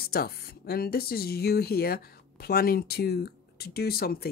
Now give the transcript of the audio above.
Stuff. And this is you here planning to do something.